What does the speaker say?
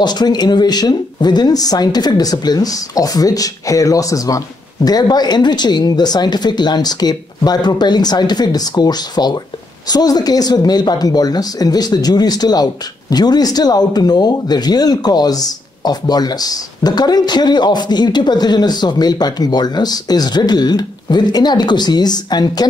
Fostering innovation within scientific disciplines, of which hair loss is one, thereby enriching the scientific landscape by propelling scientific discourse forward. So is the case with male pattern baldness, in which the jury is still out. Jury is still out to know the real cause of baldness. The current theory of the etiopathogenesis of male pattern baldness is riddled with inadequacies and